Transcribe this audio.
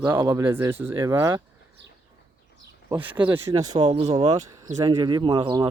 Da ala biləcəksiniz evə. Başqa da ki, nə sualınız olar, zəng eləyib maraqlanarsınız.